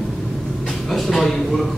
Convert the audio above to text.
Most of all, you work.